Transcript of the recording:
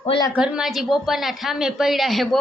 ઓલા ઘરમાં હજી બપોરના ઠામે પડ્યા હે.